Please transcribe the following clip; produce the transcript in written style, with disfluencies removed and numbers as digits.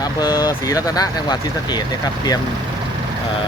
อำเภอศรีรัตนะจังหวัดศรีสะเกษนะครับเตรียม